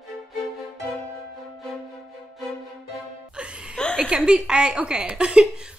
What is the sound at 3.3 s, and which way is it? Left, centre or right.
Music, right.